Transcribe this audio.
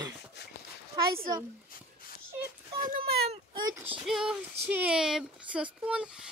Hai să... Și dar nu mai am ce să spun.